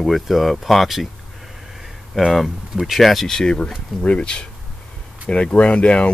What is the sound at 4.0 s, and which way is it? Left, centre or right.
Speech, left.